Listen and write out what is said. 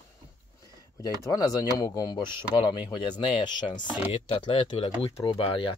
Ugye itt van ez a nyomógombos valami, hogy ez ne essen szét, tehát lehetőleg úgy próbáljátok.